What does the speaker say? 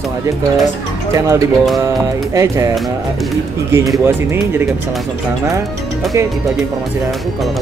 Langsung aja ke channel di bawah, channel IG-nya di bawah sini, jadi kalian bisa langsung ke sana. Oke, itu aja informasi dari aku. Kalau